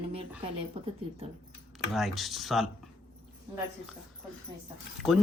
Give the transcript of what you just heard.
మిరపకాయలు లేకపోతే తిడతాడు. రైట్, చాలు. ఇంకా చూస్తా, కొంచెం వేస్తా.